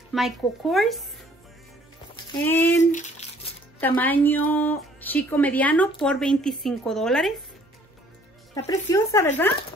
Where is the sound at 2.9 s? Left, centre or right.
Centre.